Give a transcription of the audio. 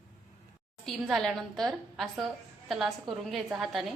Steam झाल्यानंतर असं त्याला असं करून घ्यायचं हाताने.